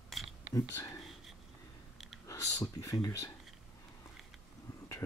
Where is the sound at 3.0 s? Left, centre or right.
Left.